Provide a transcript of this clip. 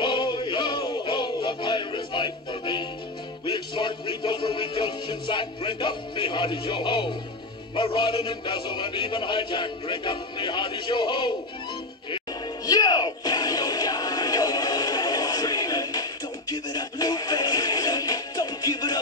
Oh, yo, ho, a pirate's life for me. We extort, we pilfer, we filch and sack. Drink up, me hearties, yo ho. Maraud and embezzle and even hijack. Drink up, me hearties, yo ho. Yo! Don't give it up, Luffy. Don't give it up.